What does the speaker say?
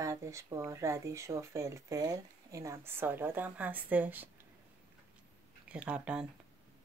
بعدش با radish و فلفل. اینم سالادم هستش که قبلا.